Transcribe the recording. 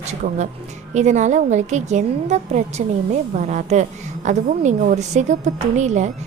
வச்சுக்கோங்க. இதனால் உங்களுக்கு எந்த பிரச்சனையுமே வராது. அதுவும் நீங்கள் ஒரு சிகப்பு துணியில்